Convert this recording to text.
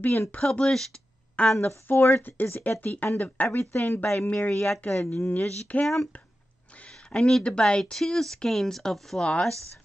Being published on the 4th is At the End of Everything by Marieke Nijkamp. I need to buy 2 skeins of floss.